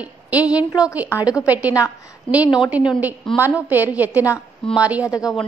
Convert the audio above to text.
ఈ ఇంట్లోకి అడుగు పెట్టినా, నీ నోటి నుండి మను పేరు ఎత్తినా మర్యాదగా.